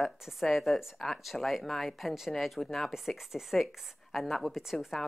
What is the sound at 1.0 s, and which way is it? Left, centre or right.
A woman's voice, centre.